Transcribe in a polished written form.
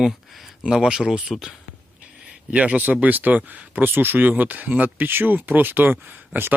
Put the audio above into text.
На ваш розсуд. Я ж особисто просушую от над піччю, просто.